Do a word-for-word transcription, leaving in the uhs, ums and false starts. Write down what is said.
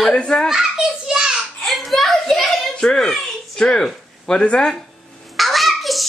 What is that? Drew, Drew, what is that? A rocket.